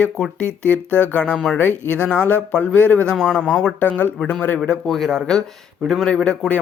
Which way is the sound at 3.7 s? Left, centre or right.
Left.